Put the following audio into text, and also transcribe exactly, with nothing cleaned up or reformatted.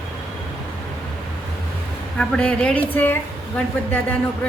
આપણે રેડી છે ગણપતિ દાદાનો.